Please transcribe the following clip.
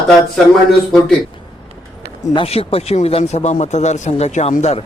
आता सन्मान न्यूज 14. नाशिक पश्चिम विधानसभा मतदारसंघाचे आमदार.